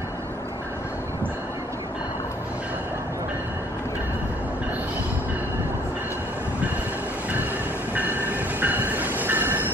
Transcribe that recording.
(no speech)